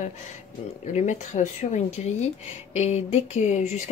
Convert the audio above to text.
Le mettre sur une grille et dès que jusqu'à